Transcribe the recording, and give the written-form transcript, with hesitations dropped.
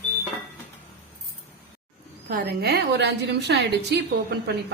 பாருங்க, ஒரு 5 நிமிஷம் ஆயிடுச்சு. இப்போ ஓபன் பண்ணி.